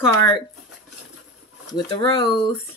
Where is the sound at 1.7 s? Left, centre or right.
Centre.